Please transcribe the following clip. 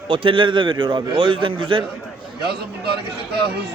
Otellere de veriyor abi. O yüzden güzel. Yazın bunların işi daha hızlı.